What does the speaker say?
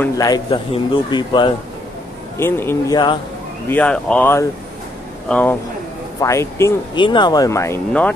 Like the Hindu people in India, we are all fighting in our mind, not.